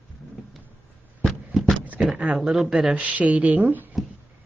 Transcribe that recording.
It's going to add a little bit of shading.